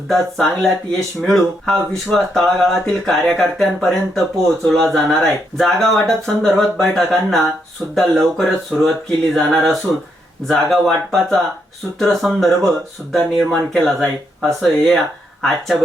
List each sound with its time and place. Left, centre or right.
0.1 s speech: centre